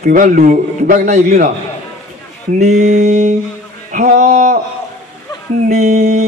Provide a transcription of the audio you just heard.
သုဘၣ်လူၤ သုဘၣ်ကနၣ်ယကလုၢ်နီၤ, နံၤ ဟီ နံ